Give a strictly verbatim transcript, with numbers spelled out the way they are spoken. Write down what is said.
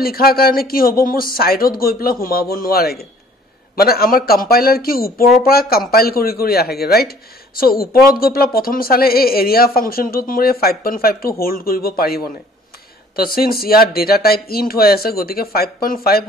লিখাৰ কাৰণে কি হ'ব, মোৰ ছাইডত গৈ পেলাই সোমাব নোৱাৰেগে। মানে আমাৰ কম্পাইলাৰ কি ওপৰৰ পৰা কম্পাইল কৰি কৰি আহেগে, ৰাইট? চ' ওপৰত গৈ পেলাই প্ৰথম চালে এই এৰিয়া ফাংচনটোত মোৰ এই ফাইভ পইণ্ট ফাইভটো হোল্ড কৰিব পাৰিবনে। তো চিন্স ইয়াৰ data type int হৈ আছে, গতিকে five point five.